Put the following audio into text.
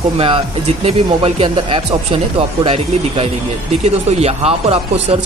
जितने भी मोबाइल के अंदर ऐप्स ऑप्शन है तो आपको डायरेक्टली दिखाई देंगे। देखिए दोस्तों, यहाँ पर आपको सर्च